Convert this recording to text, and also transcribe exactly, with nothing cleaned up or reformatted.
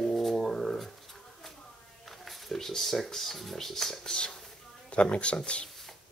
Four, there's a six, and there's a six. Does that make sense?